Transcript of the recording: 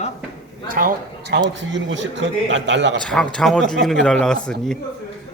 장어 죽이는 곳이 그 날라갔어. 장어 죽이는 게 날라갔으니.